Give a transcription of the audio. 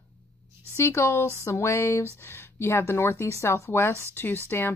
Seagulls, some waves. You have the northeast, southwest, two stamps.